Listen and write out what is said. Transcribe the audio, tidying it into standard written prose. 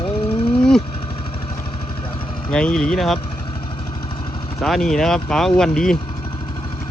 ไงอีหลีนะครับ สานี่นะครับปลาอ้วนดี